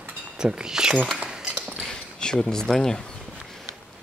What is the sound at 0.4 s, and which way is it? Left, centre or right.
Speech, centre.